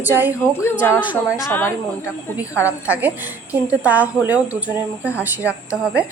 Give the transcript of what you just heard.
যাই হোক, যাওয়ার সময় সবারই মনটা খুবই খারাপ থাকে, কিন্তু তা হলেও দুজনের মুখে হাসি রাখতে হবে।